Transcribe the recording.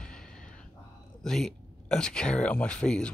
The urticaria on my feet is